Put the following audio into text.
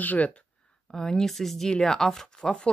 Низ изделия оформлен.